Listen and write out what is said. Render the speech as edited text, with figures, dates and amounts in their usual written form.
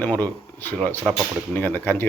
ஒரு சிறப்பாக கொடுக்கும். நீங்கள் அந்த கஞ்சி.